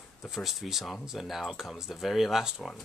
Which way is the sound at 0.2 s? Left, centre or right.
Centre.